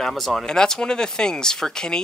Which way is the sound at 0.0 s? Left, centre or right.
Centre.